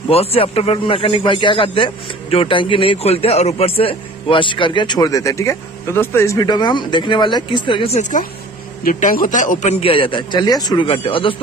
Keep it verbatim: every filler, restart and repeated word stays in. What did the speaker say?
बहुत से after mechanic भाई क्या करते हैं, जो टंकी नहीं खोलते और ऊपर से वॉश करके छोड़ देते हैं, ठीक है। तो दोस्तों इस वीडियो में हम देखने वाले हैं किस तरीके से इसका जो टैंक होता है ओपन किया जाता है। चलिए शुरू करते हैं। और दोस्तों।